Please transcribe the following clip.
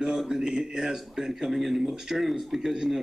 Dog than he has been coming into most tournaments because he's not.